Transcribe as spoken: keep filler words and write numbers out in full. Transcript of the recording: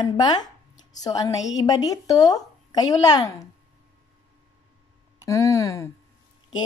Ba? So, ang naiiba dito, kayo lang. Mm.